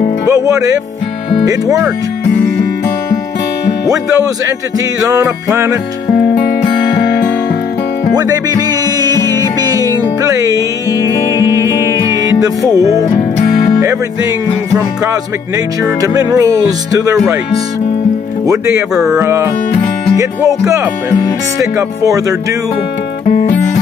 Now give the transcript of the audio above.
But what if it weren't? Would those entities on a planet, would they be being played the fool? Everything from cosmic nature to minerals to their rights. Would they ever get woke up and stick up for their due?